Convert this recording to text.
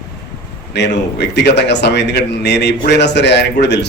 నేను వ్యక్తిగతంగా సమయం, ఎందుకంటే నేను ఎప్పుడైనా సరే ఆయనకు కూడా తెలుసు.